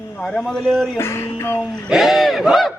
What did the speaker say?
അരമുതലേറിയെന്നും.